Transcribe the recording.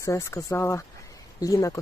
Це сказала Ліна.